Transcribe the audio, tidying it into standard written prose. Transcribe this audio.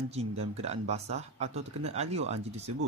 Anjing dalam keadaan basah atau terkena air liur anjing tersebut.